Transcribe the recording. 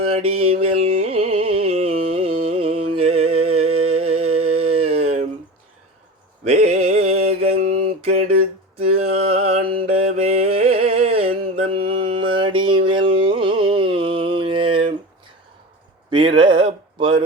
அடிவெல்க. வேகங்கெடுத்து ஆண்ட வேந்தன் அடிவெல்க. பிறப்பறு.